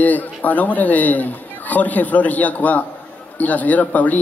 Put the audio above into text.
A nombre de Jorge Flores Yacua y la señora Paulina.